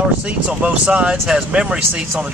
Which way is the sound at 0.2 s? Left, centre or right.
Right.